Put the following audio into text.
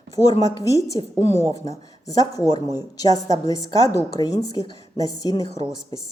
Форма квітів умовна, за формою, часто близька до українських настінних розписів.